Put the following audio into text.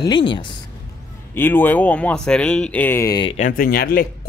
Líneas. Y luego vamos a hacer enseñarles.